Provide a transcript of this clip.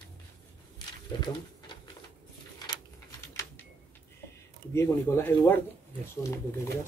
Perdón. Diego Nicolás Eduardo, de Zona de